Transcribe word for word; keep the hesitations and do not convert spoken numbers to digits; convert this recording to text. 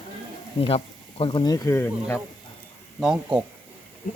นี่ครับ คนคนนี้คือนี่ครับ น้องกก